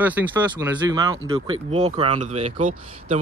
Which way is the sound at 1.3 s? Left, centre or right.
Right.